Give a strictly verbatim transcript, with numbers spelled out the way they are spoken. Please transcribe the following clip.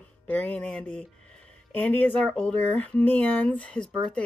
Barry and Andy. Andy is our older man's. His birthday